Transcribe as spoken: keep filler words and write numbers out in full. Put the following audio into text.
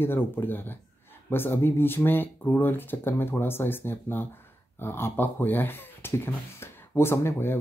की तरह ऊपर जा रहा है। बस अभी बीच में क्रूड ऑयल के चक्कर में थोड़ा सा इसने अपना आपा खोया है, ठीक है ना, वो सबने खोया है।